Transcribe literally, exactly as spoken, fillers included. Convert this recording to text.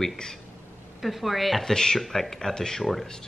Weeks. Before it. At the sh- like at the shortest.